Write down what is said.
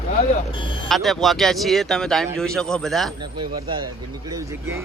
આ તે પહોંચ્યા છીએ, તમે ટાઈમ જોઈ શકો બધા. કોઈ વર્તા નીકળે જગ્યાએ.